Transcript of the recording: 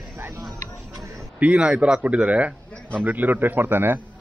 ಟೀನ ಈ ಥರ ಹಾಕ್ಕೊಟ್ಟಿದ್ದಾರೆ. ನಮ್ಮ ಲಿಟ್ಲಿರೋ ಟೇಸ್ಟ್ ಮಾಡ್ತಾನೆ.